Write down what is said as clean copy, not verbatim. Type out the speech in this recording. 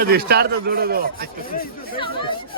ಎಷ್ಟು ಆಡ್ತದ ನೋಡೋದು.